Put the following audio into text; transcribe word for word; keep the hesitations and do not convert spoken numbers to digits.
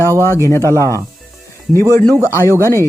आढावा घेण्यात आला. निवडणूक आयोगाने.